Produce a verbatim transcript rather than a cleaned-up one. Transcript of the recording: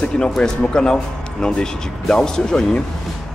Você que não conhece meu canal, não deixe de dar o seu joinha.